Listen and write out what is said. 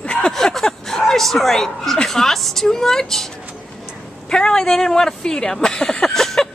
I'm sorry, he costs too much? Apparently they didn't want to feed him.